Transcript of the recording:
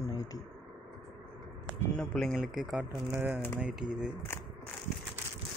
Nightie சின்ன பிள்ளைங்களுக்கு காட்டனில் நைட்டி இது.